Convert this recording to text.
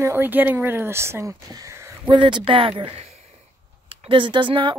Definitely getting rid of this thing with its bagger because it does not